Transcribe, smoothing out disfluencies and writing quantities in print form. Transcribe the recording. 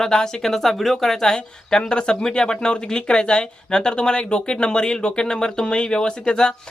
10 सेकंदाचा व्हिडिओ करायचा आहे. त्यानंतर सबमिट या बटनावरती क्लिक करायचं आहे. नंतर तुम्हाला एक डोकेट नंबर येईल. डोकेट नंबर तुम्ही व्यवस्थित त्याचा